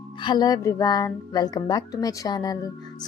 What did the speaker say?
Hello everyone, welcome back to my channel.